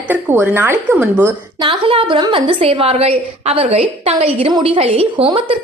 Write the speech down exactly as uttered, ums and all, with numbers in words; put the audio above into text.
ஒரு நாளைக்கு முன்பு நாகலாபுரம் வந்து சேர்வார்கள். அவர்கள் தங்கள் இருமுடிகளில் ஹோமத்திற்கு